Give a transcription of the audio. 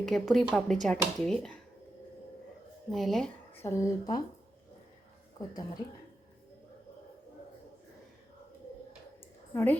ಇದಕ್ಕೆ ಪುರಿ ಪಾಪಡಿ ಚಾಟ್ ಅಂತೀವಿ. ಮೇಲೆ ಸ್ವಲ್ಪ ಕೊತ್ತಂಬರಿ ನೋಡಿ.